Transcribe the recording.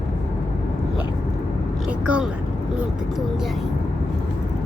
เนี่ยในกล้องอ่ะมีเป็นดวงใหญ่